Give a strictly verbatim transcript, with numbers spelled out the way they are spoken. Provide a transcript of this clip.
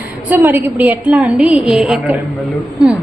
So మరి ఇప్పుడు ఎట్లా అండి? ఏ- ఎక్కడ? ఎంఎల్.